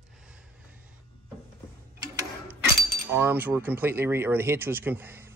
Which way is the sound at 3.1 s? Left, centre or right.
Centre.